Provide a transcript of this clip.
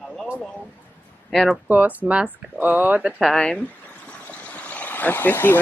And of course, mask all the time, especially when